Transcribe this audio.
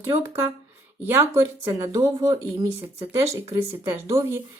Трьопка, якорь — це надовго, і місяць це теж, і криси теж довгі.